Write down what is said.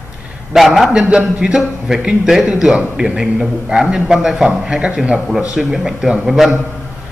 Đàn áp nhân dân trí thức về kinh tế tư tưởng, điển hình là vụ án Nhân Văn Giai Phẩm hay các trường hợp của luật sư Nguyễn Mạnh Tường, vân vân.